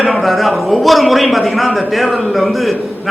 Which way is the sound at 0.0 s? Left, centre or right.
Centre.